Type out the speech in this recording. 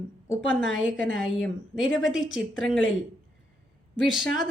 ഉപനായകനായും നിരവധി ചിത്രങ്ങളിൽ വിഷാദ.